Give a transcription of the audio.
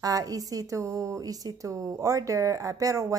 Easy to order, pero